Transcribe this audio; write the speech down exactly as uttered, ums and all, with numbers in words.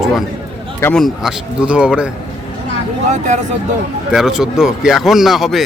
জোয়ান। কেমন আস দুধ হবে? তেরো চোদ্দ। তেরো চোদ্দো কি এখন না হবে?